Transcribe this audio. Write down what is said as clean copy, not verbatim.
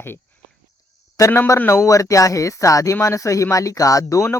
आहे. तर नंबर 9 वरती आहे साधी माणसं ही मालिका 2.